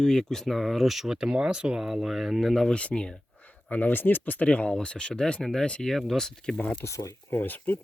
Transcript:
Якусь нарощувати масу, але не навесні. А навесні спостерігалося, що десь не десь є досить таки багато сої. Ось тут.